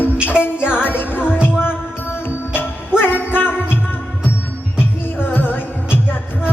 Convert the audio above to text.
เอ็งอย่าได้กลัว เวรกรรม พี่เอ๋ยอย่าท